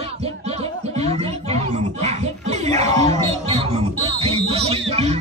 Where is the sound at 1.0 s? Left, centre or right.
Right.